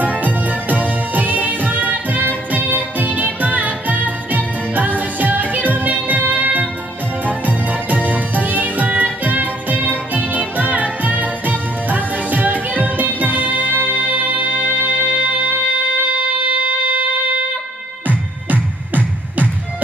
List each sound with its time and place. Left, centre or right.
0.0 s music: right
18.0 s music: right